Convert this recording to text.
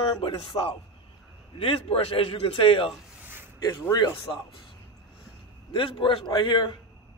But it's soft. This brush, as you can tell, is real soft. This brush right here,